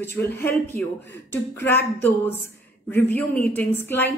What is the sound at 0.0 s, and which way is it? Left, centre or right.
A woman's voice, centre.